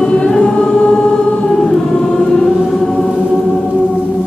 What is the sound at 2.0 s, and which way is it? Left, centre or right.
Music, centre.